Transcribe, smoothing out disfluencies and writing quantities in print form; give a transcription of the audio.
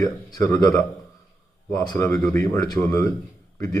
ചെറുകഥ വാസന വികൃതിയും അടിച്ചു വന്നത്. വിദ്യ.